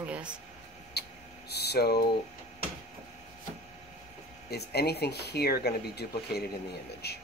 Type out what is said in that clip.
Yes. So, is anything here going to be duplicated in the image?